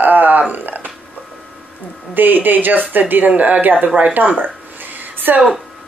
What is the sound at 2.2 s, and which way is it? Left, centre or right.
Speech, right.